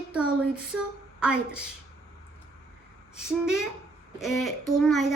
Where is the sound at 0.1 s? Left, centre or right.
Centre.